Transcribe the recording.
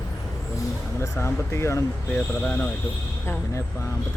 അപ്പം നമ്മുടെ സാമ്പത്തികമാണ് പ്രധാനമായിട്ടും. പിന്നെ.